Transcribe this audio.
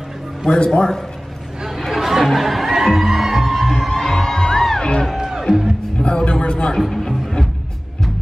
Where's Mark? I will do Where's Mark?